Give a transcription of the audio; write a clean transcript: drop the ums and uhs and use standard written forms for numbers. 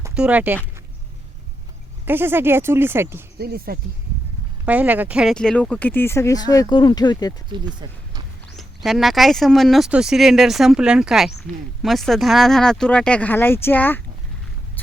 तुराट्या कशासाठी? या चुलीसाठी. चुलीसाठी. पाहिलं का, खेड्यातले लोक किती सगळी सोय करून ठेवतात. चुलीसाठी. त्यांना काय संबंध नसतो सिलेंडर संपलं न काय. मस्त धाना धाना तुराट्या घालायच्या.